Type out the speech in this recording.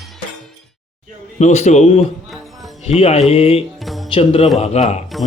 नमस्ते भाऊ, ही आहे चंद्रभागा.